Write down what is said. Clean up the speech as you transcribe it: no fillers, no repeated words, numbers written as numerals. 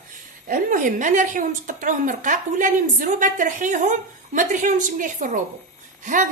المهم ما نرحيهمش، قطعوهم رقاق، ولا لي مزروبه ترحيهم وما ترحيهمش مليح في الروبو. هذه.